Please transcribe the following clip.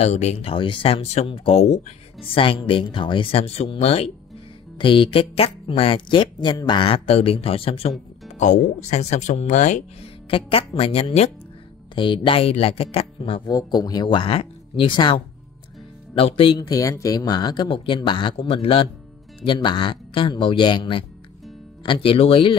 Từ điện thoại Samsung cũ sang điện thoại Samsung mới. Thì cái cách mà chép danh bạ từ điện thoại Samsung cũ sang Samsung mới, cái cách mà nhanh nhất thì đây là cái cách mà vô cùng hiệu quả như sau. Đầu tiên thì anh chị mở cái mục danh bạ của mình lên, danh bạ cái hình màu vàng nè. Anh chị lưu ý.